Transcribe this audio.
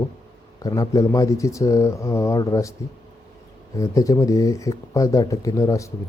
कारण आपल्याला मादीचीच ऑर्डर असते. त्याच्यामध्ये एक 5-10% नर असतो.